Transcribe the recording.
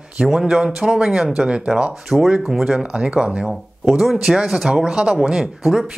기원전 1500년 전일 때라 주 5일 근무제는 아닐 것 같네요. 어두운 지하에서 작업을 하다 보니 불을